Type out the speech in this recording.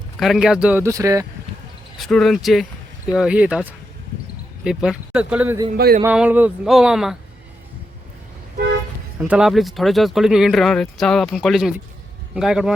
कारण की आज दुसऱ्या स्टुडंटचे हे येतात पेपर कॉलेजमध्ये. बघितलं मामाला, ओ मामा. आणि चला, आपली थोड्याच वेळात कॉलेजमध्ये एंट्री होणार आहे. चला, आपण कॉलेजमध्ये गायकवाड.